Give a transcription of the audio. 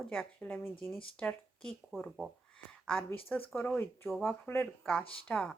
যে অ্যাকচুয়ালি আমি জিনিসটার কী করব। আর বিশ্বাস করো, ওই জবা ফুলের গাছটা।